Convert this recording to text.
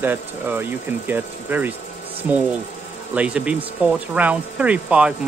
That you can get very small laser beam spot around 35